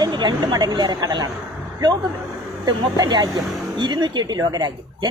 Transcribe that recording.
അല്ലെങ്കിൽ 2 മടങ്ങിലേറെ കടലാണ്. ലോകത്ത് മൊത്തം രാജ്യം 208 ലോകരാജ്യം.